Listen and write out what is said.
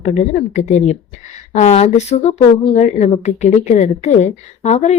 அப்படின்றது நமக்கு தெரியும். அந்த சுகபோகங்கள் நமக்கு கிடைக்கிறதுக்கு அவரை.